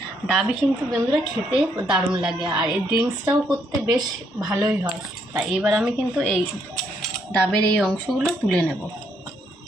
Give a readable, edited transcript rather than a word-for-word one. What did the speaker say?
ডাবই কিন্তু বন্ধুরা খেতে দারুণ লাগে, আর এই ড্রিঙ্কসটাও করতে বেশ ভালোই হয়। তাই এবার আমি কিন্তু এই ডাবের এই অংশগুলো তুলে নেব।